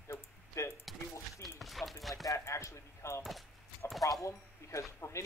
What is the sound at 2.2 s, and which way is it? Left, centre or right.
Speech, left.